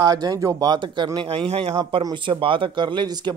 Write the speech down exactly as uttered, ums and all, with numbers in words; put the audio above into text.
आ जाएं, जो बात करने आई हैं यहाँ पर मुझसे बात कर लें, जिसके।